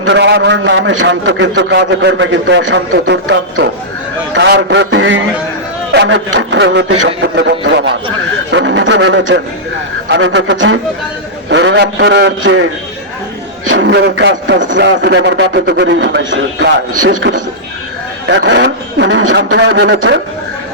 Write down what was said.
আমার ওনার নামে শান্ত, কিন্তু কাজে কর্মে কিন্তু অশান্ত, দুর্দান্ত। তার গতি অনেক ক্ষিপ্র গতি সম্পন্ন। বন্ধু আমার, উনি নিজে বলেছেন, আমি দেখেছি হরিরামপুরের যে সিঙ্গের কাজ টাজ যা ছিল আমার বাপে তো করেই ফেলাইছে, প্রায় শেষ করছে। এখন উনি শান্তভাবে বলেছেন।